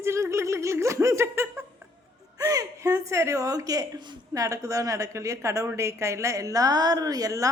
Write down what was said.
சரி, ஓகே, நடக்குதோ நடக்கலையோ கடவுளுடைய கையில். எல்லாரும் எல்லா.